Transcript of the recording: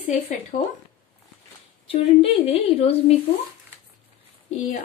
Safe at home. చూడండి, ఇది ఈరోజు మీకు ఈ